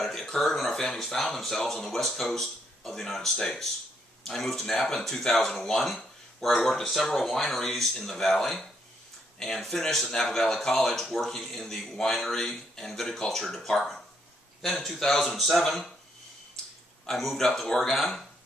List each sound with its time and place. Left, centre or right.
0.0 s speech: centre
17.0 s speech: centre